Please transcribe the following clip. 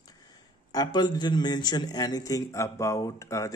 Apple didn't mention anything about